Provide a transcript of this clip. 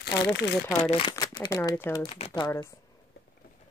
Oh, this is a TARDIS. I can already tell this is a TARDIS.